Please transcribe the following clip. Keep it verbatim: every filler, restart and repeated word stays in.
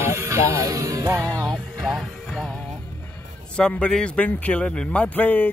Somebody's been killing in my play.